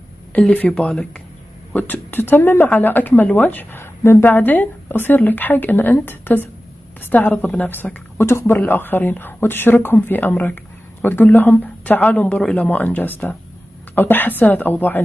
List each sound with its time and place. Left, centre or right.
0.4 s speech: left
1.7 s a woman's voice: left
8.5 s a woman's voice: left